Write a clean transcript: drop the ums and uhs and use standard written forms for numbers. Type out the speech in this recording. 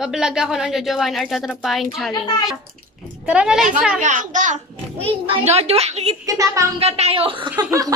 Bablog ako ng Jojowain or Tatropahin Challenge. Tara na, Liza! Jojo, akit kita, bangga tayo.